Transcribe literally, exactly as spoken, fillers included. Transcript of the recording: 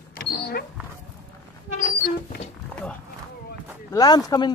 The lamb's coming.